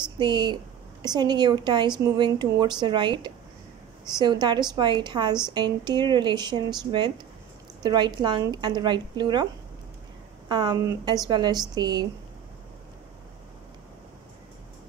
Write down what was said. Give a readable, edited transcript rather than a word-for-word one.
The ascending aorta is moving towards the right, so that is why it has anterior relations with the right lung and the right pleura, as well as the